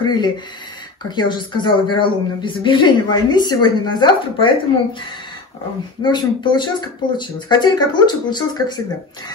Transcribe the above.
Закрыли, как я уже сказала, вероломно, без объявления войны сегодня на завтра, поэтому, ну, в общем, получилось как получилось. Хотели как лучше, получилось как всегда.